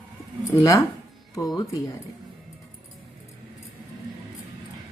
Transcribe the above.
ఇలా పోగు తీయాలి.